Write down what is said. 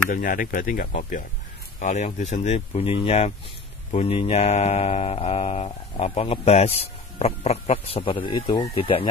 Nyaring berarti nggak kopyor. Kalau yang disentil bunyinya apa ngebas, prek prek prek seperti itu, tidak.